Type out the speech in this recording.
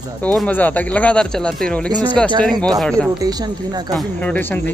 तो और मज़ा आता कि लगातार चलाते रहो, लेकिन उसका स्टीयरिंग बहुत हार्ड था। रोटेशन थी ना, काफ़ी रोटेशन थी।